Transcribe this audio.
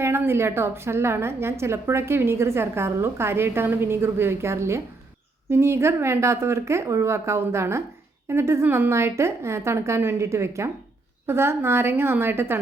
വേണമെന്നില്ല കേട്ടോ, ഓപ്ഷനിലാണ്. ഞാൻ ചിലപ്പോഴൊക്കെ വിനീഗർ ചേർക്കാറുള്ളൂ. കാര്യമായിട്ട് അങ്ങനെ വിനീഗർ ഉപയോഗിക്കാറില്ല. വിനീഗർ വേണ്ടാത്തവർക്ക് ഒഴിവാക്കാവുന്നതാണ്. എന്നിട്ടിത് നന്നായിട്ട് തണുക്കാൻ വേണ്ടിയിട്ട് വെക്കാം. അപ്പോൾ ഇതാ നാരങ്ങ നന്നായിട്ട്.